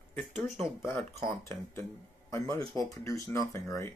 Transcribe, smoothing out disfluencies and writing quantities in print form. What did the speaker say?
If there's no bad content, then I might as well produce nothing, right?